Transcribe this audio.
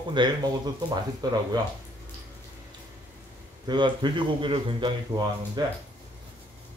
내일 먹어도 또 맛있더라고요. 제가 돼지고기를 굉장히 좋아하는데.